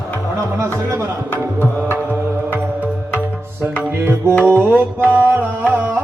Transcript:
म्हणा म्हणा, सगळे म्हणा. संगे गोपाळा.